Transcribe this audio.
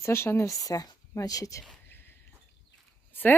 Це ще не все. Значить, це.